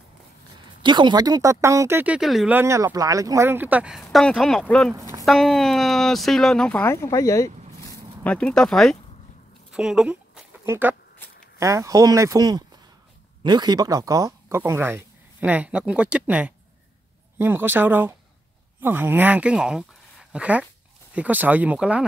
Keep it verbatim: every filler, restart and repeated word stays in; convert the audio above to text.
Chứ không phải chúng ta tăng cái cái cái liều lên nha, lặp lại là không phải chúng ta tăng thảo mộc lên, tăng si lên, không phải, không phải vậy. Mà chúng ta phải phun đúng đúng cách. À, hôm nay phun, nếu khi bắt đầu có có con rầy nè, nó cũng có chích nè, nhưng mà có sao đâu, nó hàng ngàn cái ngọn khác thì có sợ gì một cái lá này.